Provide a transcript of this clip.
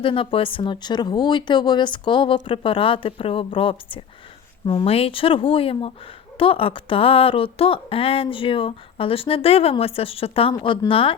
Написано: чергуйте обов'язково препарати при обробці. Ну, ми і чергуємо. То Актару, то Енжіо, але ж не дивимося, що там одна.